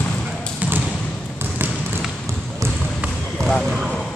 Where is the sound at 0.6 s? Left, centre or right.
Centre.